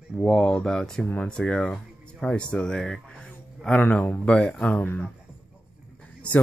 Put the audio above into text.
wall about 2 months ago. It's probably still there. I don't know, but so.